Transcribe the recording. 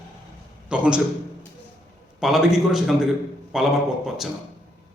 তখন সে পালাবে কী করে, সেখান থেকে পালাবার পথ পাচ্ছে না।